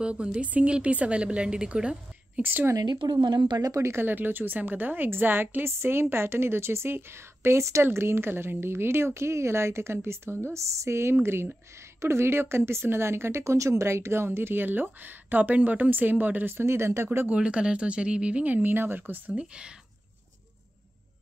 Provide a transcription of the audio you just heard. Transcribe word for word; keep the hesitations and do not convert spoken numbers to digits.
ఉంది. Single piece available అండి ఇది కూడా. నెక్స్ట్ వన్ అండి. ఇప్పుడు మనం పళ్ళపొడి కలర్లో చూసాం కదా, exactly same pattern. ఇది వచ్చేసి pastel green colour అండి. వీడియోకి ఎలా అయితే కనిపిస్తుందో సేమ్ గ్రీన్. ఇప్పుడు వీడియోకి కనిపిస్తున్న దానికంటే కొంచెం బ్రైట్గా ఉంది రియల్లో. Top and bottom same border వస్తుంది. ఇదంతా కూడా గోల్డ్ కలర్తో zari weaving and Meena work వస్తుంది.